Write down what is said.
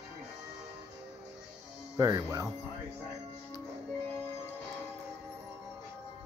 Very well.